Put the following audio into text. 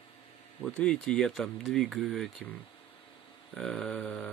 Вот видите, я там двигаю этим.